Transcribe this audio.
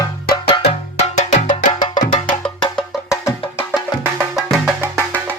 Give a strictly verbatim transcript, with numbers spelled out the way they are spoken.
(no speech)